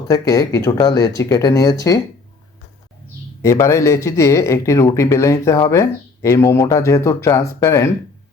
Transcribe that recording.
থেকে কিছুটা লেচি কেটে নিয়েছি। এবারে লেচি দিয়ে একটি রুটি বেলে নিতে হবে। এই মোমোটা যেহেতু ট্রান্সপারেন্ট,